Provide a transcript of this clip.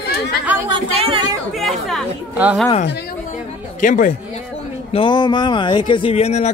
Aguatera y empieza. Ajá. ¿Quién pues? No, mamá, es que si viene la